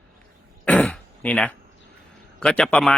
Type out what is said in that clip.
นี่นะ ก็จะประมาณ